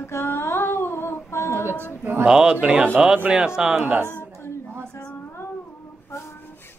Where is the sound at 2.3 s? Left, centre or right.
Centre.